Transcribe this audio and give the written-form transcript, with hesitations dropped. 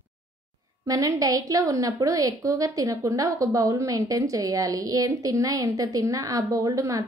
మనం డైట్లో ఉన్నప్పుడు ఎక్కువగా తినకుండా ఒక బౌల్ మెయింటైన్ చేయాలి. ఏం తిన్నా ఎంత తిన్నా ఆ బౌల్ మాత్రం.